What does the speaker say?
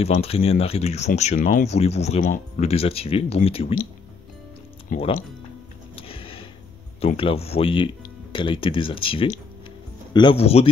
Va entraîner un arrêt du fonctionnement. Voulez-vous vraiment le désactiver? Vous mettez oui. Voilà. Donc là, vous voyez qu'elle a été désactivée. Là, vous